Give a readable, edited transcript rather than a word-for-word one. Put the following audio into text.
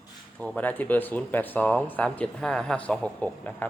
โทรมาได้ที่เบอร์ 0823755266 นะครับ